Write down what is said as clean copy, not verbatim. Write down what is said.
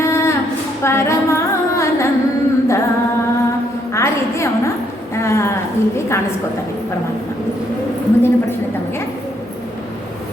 ಪರಮಾನಂದ. ಆ ರೀತಿ ಅವನು ಇಲ್ಲಿ ಕಾಣಿಸ್ಕೋತಾನೆ ಪರಮಾತ್ಮ. ಮುಂದಿನ ಪ್ರಶ್ನೆ ತಮಗೆ.